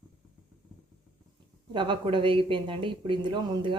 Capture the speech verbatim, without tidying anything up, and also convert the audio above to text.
రవ్వ కూడా వేగిపోయిందండి. ఇప్పుడు ఇందులో ముందుగా